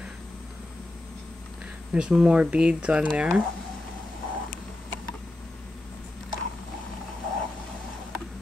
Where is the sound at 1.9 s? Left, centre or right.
Centre.